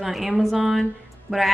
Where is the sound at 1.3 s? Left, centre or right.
Centre.